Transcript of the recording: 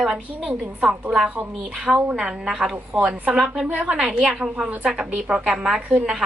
วันที่ 1-2 ตุลาคมนี้เท่านั้นนะคะทุกคนสำหรับเพื่อนๆคนไหนที่อยากทำความรู้จักกับดีโปรแกรมมากขึ้นนะคะ